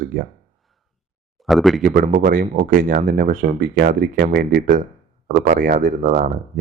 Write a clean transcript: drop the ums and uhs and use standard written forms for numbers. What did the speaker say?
അത് പിടിക്കപ്പെടുമ്പോൾ പറയും, ഓക്കെ, ഞാൻ നിന്നെ വിഷമിപ്പിക്കാതിരിക്കാൻ വേണ്ടിയിട്ട് അത് പറയാതിരുന്നതാണ്.